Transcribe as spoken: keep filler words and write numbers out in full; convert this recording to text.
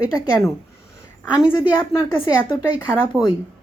এটা কেন? আমি যদি আপনার কাছে এতটাই খারাপ হই।